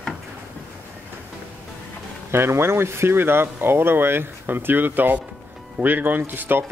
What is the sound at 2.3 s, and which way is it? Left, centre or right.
Speech, right.